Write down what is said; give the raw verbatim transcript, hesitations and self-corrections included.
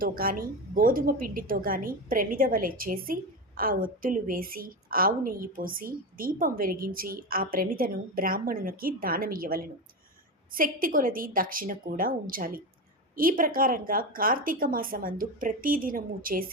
కానీ గోధుమ పిండితో కానీ ప్రమిద వలె చేసి ఆ ఒత్తులు వేసి ఆవు నెయ్యి పోసి దీపం వెలిగించి ఆ ప్రమిదను బ్రాహ్మణునికి దానమియ్యవలెను. శక్తి కొలది దక్షిణ కూడా ఉంచాలి. ఈ ప్రకారంగా కార్తీక మాసమందు ప్రతిదినము చేసి.